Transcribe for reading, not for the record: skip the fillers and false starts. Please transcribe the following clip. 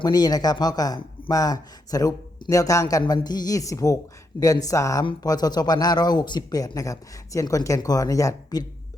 เมื่อนี้นะครับเขาก็มาสรุปแนวทางกันวันที่ 26 เดือน 3 พศ 2568 นะครับเซียนขอนแก่นขออนุญาตปิด